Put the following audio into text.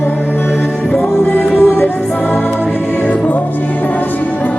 Коли будеш в славі в Божій нашій.